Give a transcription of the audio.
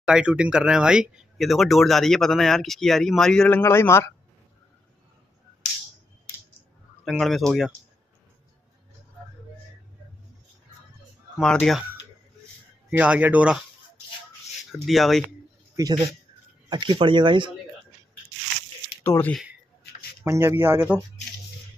Kite shooting कर रहे हैं भाई। ये देखो डोर जा रही है, पता ना यार किसकी आ रही है। मारी जरा लंगड़ भाई, मार। लंगड़ में सो गया, मार दिया। ये आ गया डोरा, सद्दी आ गई पीछे से, अटकी पड़ी है गाइस, तोड़ दी। मंजा भी आ गया तो।